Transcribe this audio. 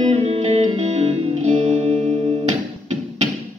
(no speech)